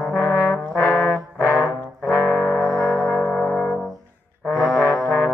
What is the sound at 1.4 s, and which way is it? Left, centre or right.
Brass instrument, left.